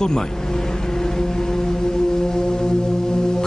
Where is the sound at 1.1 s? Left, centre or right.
Centre.